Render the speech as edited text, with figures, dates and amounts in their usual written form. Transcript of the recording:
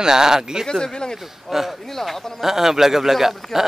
Nah, gitu. Tadi kan saya bilang itu, inilah apa namanya? Belaga-belaga.